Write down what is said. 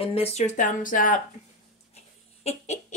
And Mr. Thumbs Up.